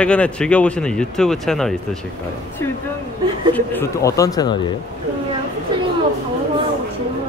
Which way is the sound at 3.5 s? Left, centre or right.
Centre.